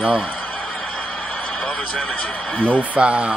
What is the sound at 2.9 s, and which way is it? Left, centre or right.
Speech, right.